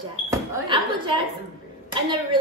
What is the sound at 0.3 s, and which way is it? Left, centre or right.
A woman's voice, centre.